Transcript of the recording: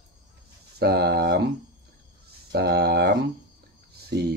3 3 4